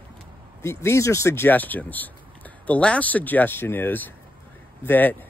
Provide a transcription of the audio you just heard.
These are suggestions. The last suggestion is that